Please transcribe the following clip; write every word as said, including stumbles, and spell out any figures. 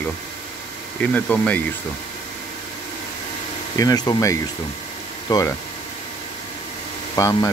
Είναι το μέγιστο. Είναι στο μέγιστο. Τώρα πάμε.